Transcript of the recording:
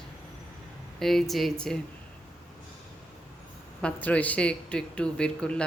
এই যে মাত্র এসে একটু একটু বের করলাম।